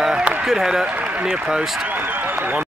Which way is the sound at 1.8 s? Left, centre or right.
Right.